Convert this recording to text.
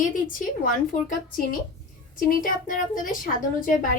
দিয়ে দিচ্ছি 1/4 কাপ চিনি। চিনিটা আপনারা আপনাদের স্বাদ অনুযায়ী বাড়িয়ে।